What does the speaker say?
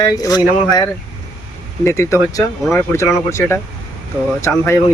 এবং ইনামুল ভাইয়ের নেতৃত্ব হচ্ছে, ওনারা পরিচালনা করছে এটা। তো চাঁদ ভাই এবং